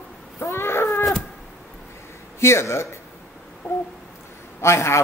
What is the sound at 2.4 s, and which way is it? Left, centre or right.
Speech, left.